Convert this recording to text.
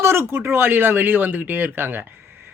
குற்றவாளிகளாம் வெளியே வந்துக்கிட்டே இருக்காங்க.